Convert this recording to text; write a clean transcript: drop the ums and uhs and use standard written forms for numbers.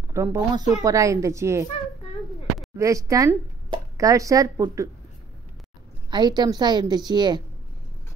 ரொம்பவும் சூப்பராக இருந்துச்சு. Western culture food ஐட்டம்ஸாக இருந்துச்சு.